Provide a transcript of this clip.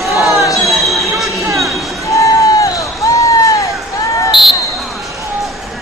Call to mat 19.